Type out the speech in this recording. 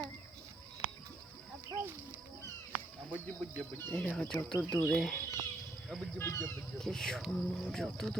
এই দেখো যত দূরে কি সুন্দর, যত।